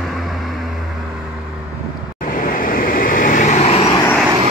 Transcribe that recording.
(no speech)